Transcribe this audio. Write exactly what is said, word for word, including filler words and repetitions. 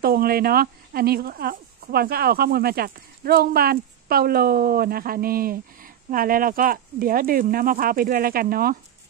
รงๆเลยเนาะอันนี้ครูปอนก็เอาข้อมูลมาจากโรงพยาบาลเปาโลนะคะนี่มาแล้วเราก็เดี๋ยวดื่มน้ำมะพร้าวไปด้วยแล้วกันเนาะ